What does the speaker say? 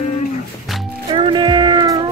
Oh no!